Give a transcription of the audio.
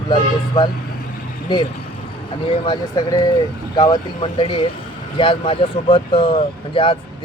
लाल जयस्वाल नेर आणि हे माझे सगळे गावातील मंडळी आहेत, जे आज माझ्यासोबत म्हणजे आज.